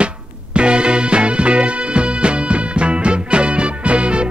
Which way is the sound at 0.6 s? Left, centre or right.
Right.